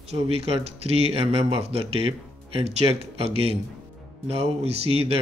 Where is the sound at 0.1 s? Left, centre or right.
Right.